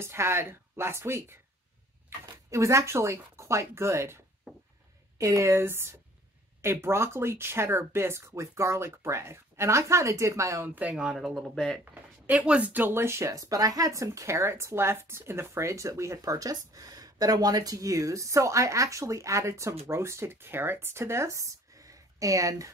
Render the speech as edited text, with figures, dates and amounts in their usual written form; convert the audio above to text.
Had last week. It was actually quite good. It is a broccoli cheddar bisque with garlic bread. And I kind of did my own thing on it a little bit. It was delicious, but I had some carrots left in the fridge that we had purchased that I wanted to use. So I actually added some roasted carrots to this and